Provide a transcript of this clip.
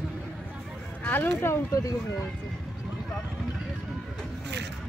আলুটা উল্টো দিকে হয়ে গেছে।